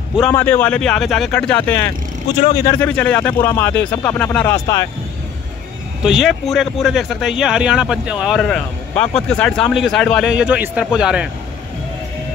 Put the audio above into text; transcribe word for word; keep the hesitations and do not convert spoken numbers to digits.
पूरा महादेव वाले भी आगे जाके कट जाते हैं, कुछ लोग इधर से भी चले जाते हैं पूरा महादेव, सबका अपना अपना रास्ता है। तो ये पूरे के पूरे देख सकते हैं, ये हरियाणा और बागपत के साइड, शामली के साइड वाले हैं, ये जो इस तरफ को जा रहे हैं।